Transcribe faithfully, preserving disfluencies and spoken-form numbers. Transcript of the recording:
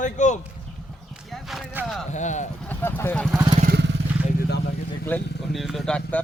আলাইকুম। হ্যাঁ, এই যে দাদাকে দেখলেন, উনি হলো ডাক্তার।